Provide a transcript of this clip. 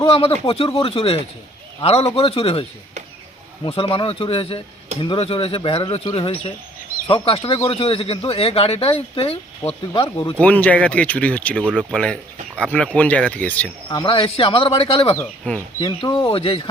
আমাদের প্রচুর গরু চুরি হয়েছে, আরও লোকেরও চুরি হয়েছে, মুসলমানেরও চুরি হয়েছে, হিন্দুরও চুরি হয়েছে, বিহারেরও চুরি হয়েছে, সব কাস্টারে গরু চুরি হয়েছে। কিন্তু এই গাড়িটাইতেই প্রত্যেকবার গরু চুরি। কোন জায়গা থেকে চুরি হচ্ছিল গরু? মানে আপনারা কোন জায়গা থেকে এসেছেন? আমরা এসেছি, আমাদের বাড়ি কালীপাথর, কিন্তু ওই যে।